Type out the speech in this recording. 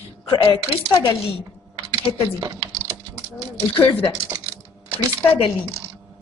Crista galli، الحتة دي، ال curve ده crista galli.